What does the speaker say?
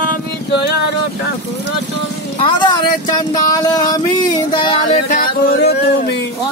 আমি দয়ার ঠাকুর তুমি। আধারে চন্ডাল আমি দয়াল ঠাকুর তুমি।